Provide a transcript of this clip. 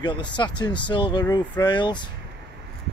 You've got the satin silver roof rails.